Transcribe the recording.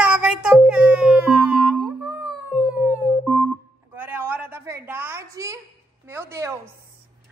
Vai tocar! Uhul! Agora é a hora da verdade. Meu Deus!